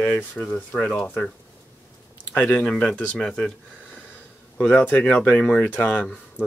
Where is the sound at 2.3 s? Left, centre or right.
Left.